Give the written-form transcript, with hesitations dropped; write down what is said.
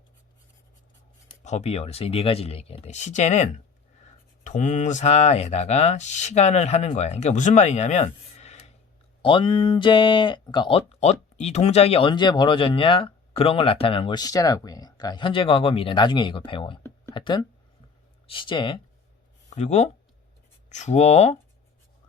법이요. 그래서 이 네 가지를 얘기해야 돼. 시제는 동사에다가 시간을 하는 거야. 그러니까 무슨 말이냐면 언제, 그러니까 이 동작이 언제 벌어졌냐 그런 걸 나타내는 걸 시제라고 해. 그러니까 현재, 과거, 미래. 나중에 이거 배워요. 하여튼 시제 그리고 주어.